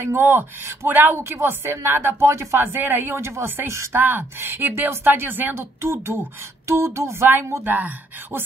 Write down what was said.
Senhor, por algo que você nada pode fazer aí onde você está. E Deus está dizendo: tudo, tudo vai mudar. O